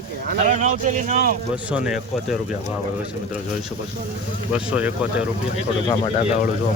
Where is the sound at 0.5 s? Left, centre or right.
Right.